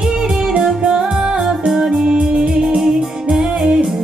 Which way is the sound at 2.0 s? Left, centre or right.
Right.